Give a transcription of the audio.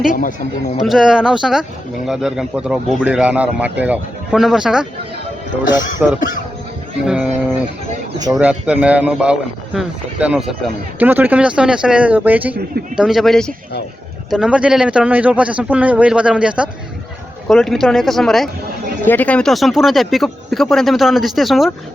संपूर्ण. तुमचं नाव सांगा. गंगाधर गणपतराव बोबडे, राहणार माटेगाव. फोन नंबर सांगा. 74 74 99 52 97 97. किंमत थोडी कमी जास्त होणार सगळ्या बैलाची, दावणीच्या बैलाची. हो. तर नंबर दिलेला आहे मित्रांनो. हे जवळपास संपूर्ण बैल बाजारामध्ये असतात. क्वालिटी मित्रांनो एकच नंबर आहे. या ठिकाणी मित्रांनो संपूर्ण त्या पिकअपपर्यंत मित्रांनो दिसते समोर.